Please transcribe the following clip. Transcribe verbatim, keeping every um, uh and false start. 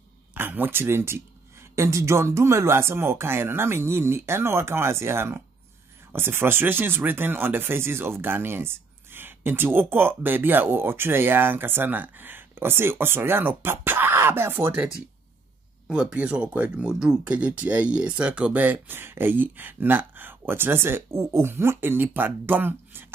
Ahokyerɛ nti. Nti John Dumelo asɛm a ɔkaeɛ no na menyi nni, ɛna waka wɔ aseɛ ha no. Ɔsɛ frustrations written on the faces of Ghanaians. Nti wokɔ baabi a ɔtwerɛ yɛ ankasa na ɔse ɔsɔre anɔpa paa bɛyɛ four thirty na wapue sɛ ɔkɔ adwuma, oduru Kejetia yi circle bɛyɛ ayi, na ɔkyerɛ sɛ ohu nipadɔm.